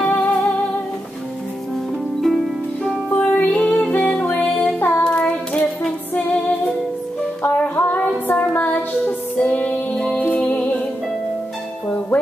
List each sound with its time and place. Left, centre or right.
0.0 s music: left
2.2 s harp: centre
3.1 s music: left
4.7 s child singing: left
5.0 s child singing: centre
6.1 s music: left